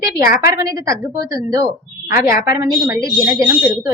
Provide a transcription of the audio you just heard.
వ్యాపారం అనేది తగ్గిపోతుందో ఆ వ్యాపారం అనేది మళ్ళీ దినదినం పెరుగుతూ.